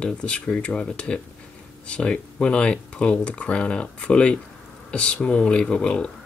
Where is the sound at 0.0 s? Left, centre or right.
Centre.